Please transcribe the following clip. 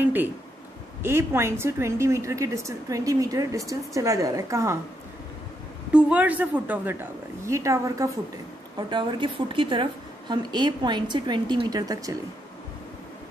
ए point से 20 metre के distance, 20 metre distance चला जा रहा है, कहाँ? Towards the foot of the tower. ये टावर का फुट है और टावर के फुट की तरफ हम ए पॉइंट से 20 मीटर तक चले।